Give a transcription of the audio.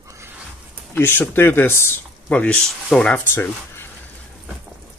You should do this, well, you don't have to.